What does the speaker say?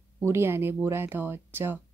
우리 안에 몰아넣었죠.